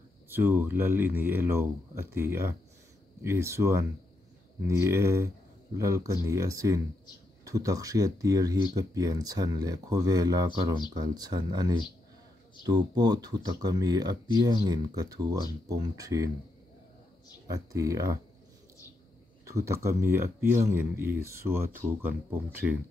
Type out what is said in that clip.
chu lal i ni elo? A ti a. Isuan, Ni e, lal ka ni asin. Thutak hriattir hi ka pian chhan leh khawvela ka rawn kal chhan a ni. Tu pawh thutaka mi apiangin ka thu an pawm thin, a ti a. Thutaka mi apiangin Isua thu kan pawm thin.